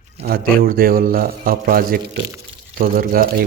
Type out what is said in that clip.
ఆ దేవుడి దయ వల్ల ఆ ప్రాజెక్ట్ తొందరగా.